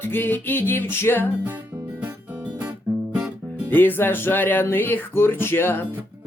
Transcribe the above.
І дівчат, і зажаряних курчат.